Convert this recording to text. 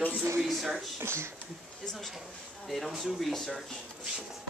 Don't do research. There's no shame. They don't do research.